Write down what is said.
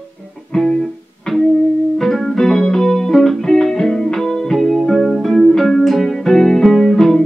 (no speech)